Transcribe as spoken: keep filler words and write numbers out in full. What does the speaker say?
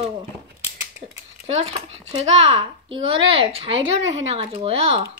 제가 사, 제가 이거를 잘전을 해놔가지고요.